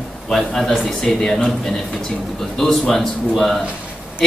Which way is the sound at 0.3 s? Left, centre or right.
Centre.